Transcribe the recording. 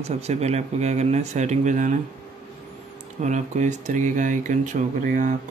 सबसे पहले आपको क्या करना है, सेटिंग पे जाना है और आपको इस तरीके का आइकन शो करेगा। आपको।